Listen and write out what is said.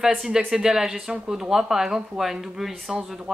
Facile d'accéder à la gestion qu'au droit par exemple, ou à une double licence de droit.